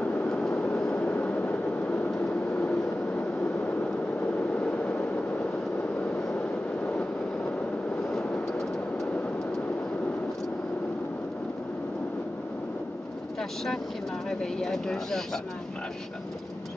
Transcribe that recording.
Ta chatte qui m'a réveillée à 2 heures ce matin. Ma chatte.